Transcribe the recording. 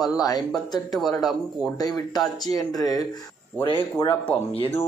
58 வருடம் கோட்டை விட்டாச்சு என்று ஒரே குழப்பம். எது.